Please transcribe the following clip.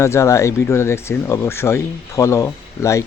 যারা এই ভিডিওটা দেখছেন অবশ্যই ফলো, লাইক।